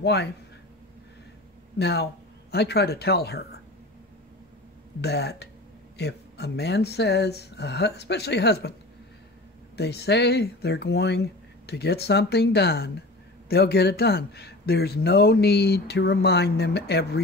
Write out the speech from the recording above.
Wife. Now, I try to tell her that if a man says, especially a husband, they say they're going to get something done, they'll get it done. There's no need to remind them every